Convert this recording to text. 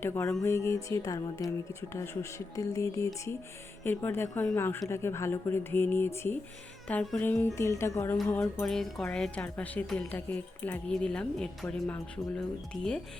এটা গরম হয়ে গিয়েছে, তার মধ্যে আমি কিছুটা সর্ষের তেল দিয়ে দিয়েছি। এরপর দেখো আমি মাংসটাকে ভালো করে ধুয়ে নিয়েছি। তারপরে আমি তেলটা গরম হওয়ার পরে কড়াইয়ের চারপাশে তেলটাকে লাগিয়ে দিলাম। এরপরে মাংসগুলো দিয়ে।